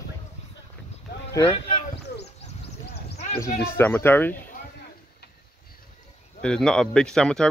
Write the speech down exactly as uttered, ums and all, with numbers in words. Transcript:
Here, this is the cemetery. It is not a big cemetery.